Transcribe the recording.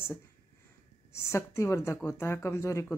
शक्तिवर्धक होता है, कमजोरी को।